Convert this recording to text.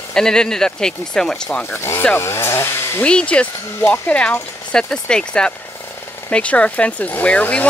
And it ended up taking so much longer. So we just walk it out, set the stakes up, make sure our fence is where we